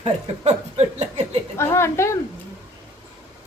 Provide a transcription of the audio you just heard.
కరివేపాకు పొడిలాగా లేదు. ఆహా, అంటే.